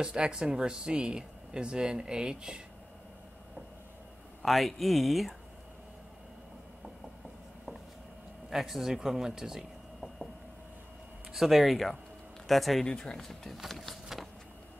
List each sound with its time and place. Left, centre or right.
0.0 s speech: centre
4.4 s speech: centre
8.5 s speech: centre
11.3 s speech: centre
12.8 s speech: centre